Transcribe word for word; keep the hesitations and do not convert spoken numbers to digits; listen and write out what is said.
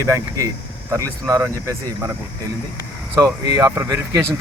బ్యాంక్కి తరలిస్తున్నారు అని చెప్పేసి మనకు తేలింది. సో ఈ ఆఫ్టర్ వెరిఫికేషన్.